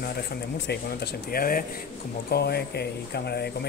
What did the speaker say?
La región de Murcia y con otras entidades como COEC y Cámara de Comercio.